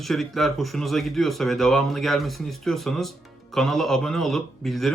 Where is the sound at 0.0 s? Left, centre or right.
Centre.